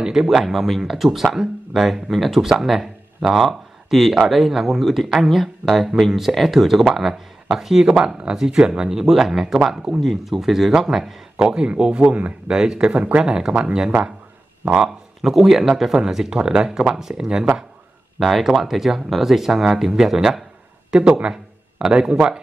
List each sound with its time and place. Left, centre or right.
0.0 s speech: centre
11.4 s speech: centre
12.4 s speech: centre
18.2 s speech: centre
20.9 s a man's voice: centre